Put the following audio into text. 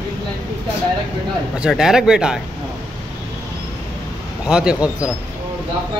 Line की उसका direct बेटा है। अच्छा, डायरेक्ट बेटा है। हाँ। बहुत ही खूबसूरत। और।